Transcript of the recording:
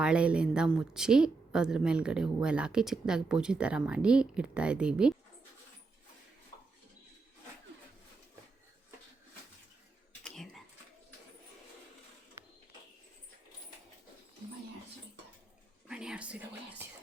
ಬಾಳೆ ಎಲೆಯಿಂದ ಮುಚ್ಚಿ ಅದ್ರ ಮೇಲ್ಗಡೆ ಹೂವೆಲ್ಲ ಹಾಕಿ ಚಿಕ್ಕದಾಗಿ ಪೂಜೆ ಥರ ಮಾಡಿ ಇಡ್ತಾ ಇದ್ದೀವಿ.